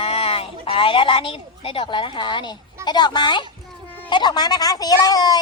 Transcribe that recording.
ไปได้แล้วนี่ได้ดอกแล้วนะคะนี่ได้ดอกไหม ได้ดอกไม้ไหมคะสีอะไรเอ่ย?